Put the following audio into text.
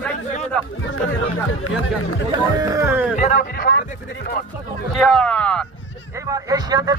দিয়ে দাও 3 4 3 4 শিয়ান। এইবার এই শিয়ানদের।